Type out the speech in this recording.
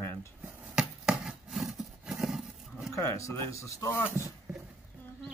Hand. Okay, so there's the start.